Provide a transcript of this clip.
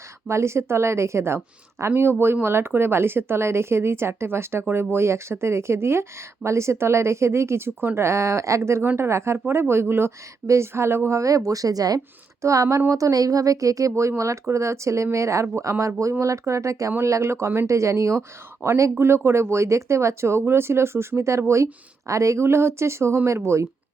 বালিশের তলায় রেখে দাও। আমিও বই মলাট করে বালিশের তলায় রেখে দিই, 4টে 5টা করে বই একসাথে রেখে দিয়ে বালিশের তলায় রেখে দিই। কিছুক্ষণ 1-1.5 ঘন্টা রাখার পরে বইগুলো বেশ ভালোভাবে বসে যায়। তো আমার মতন এইভাবে কে কে বই মলাট করে দাও ছেলে মেয়ের, আর আমার বই মলাট করাটা কেমন লাগলো কমেন্টে জানিও। অনেকগুলো করে বই দেখতে পাচ্ছ, ওগুলো ছিল সুস্মিতার বই আর এগুলো হচ্ছে সোহমের বই।